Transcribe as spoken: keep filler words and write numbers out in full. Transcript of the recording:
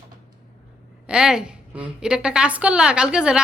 এই, এটা একটা কাজ করলা কালকে যে।